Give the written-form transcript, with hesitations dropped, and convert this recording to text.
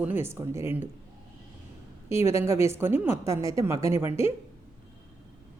వేసుకోండి 2. ఈ విధంగా వేసుకొని మొత్తాన్ని అయితే మగ్గనివ్వండి.